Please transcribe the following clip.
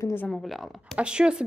Не замовляла. А що я собі